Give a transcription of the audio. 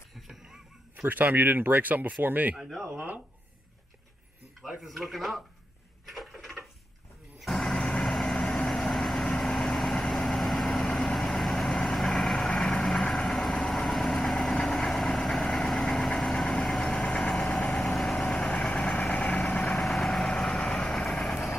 First time you didn't break something before me. I know, huh? Life is looking up.